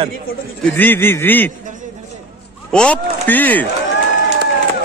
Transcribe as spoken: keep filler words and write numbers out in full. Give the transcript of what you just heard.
री री री O P.